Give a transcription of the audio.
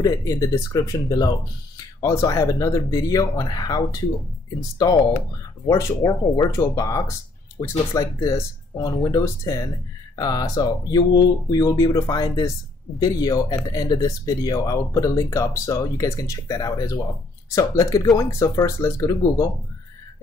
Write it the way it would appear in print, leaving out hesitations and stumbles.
It in the description below. Also, I have another video on how to install Oracle VirtualBox, which looks like this on Windows 10. So you will be able to find this video at the end of this video. I will put a link up so you guys can check that out as well. So let's get going. So first, let's go to Google.